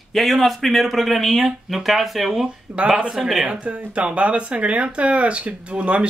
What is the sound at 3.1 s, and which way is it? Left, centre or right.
Speech, centre.